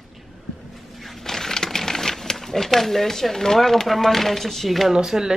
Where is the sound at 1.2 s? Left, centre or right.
Centre.